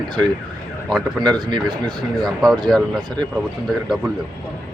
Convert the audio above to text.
సరే, ఆంటర్ప్రినర్స్ని, బిజినెస్ని ఎంపవర్ చేయాలన్నా సరే ప్రభుత్వం దగ్గర డబ్బులు లేవు.